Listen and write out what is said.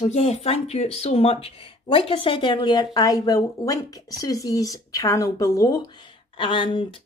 So yeah, thank you so much. Like I said earlier, I will link Susie's channel below, and